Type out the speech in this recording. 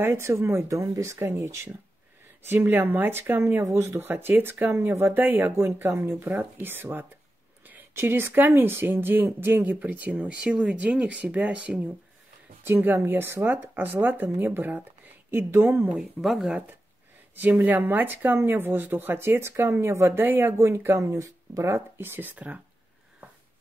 В мой дом бесконечно. Земля мать камня, воздух отец камня, вода и огонь камню брат и сват. Через камень сей деньги притяну, силою денег себя осеню. Деньгам я сват, а злато мне брат, и дом мой богат. Земля мать камня, воздух отец камня, вода и огонь камню брат и сестра.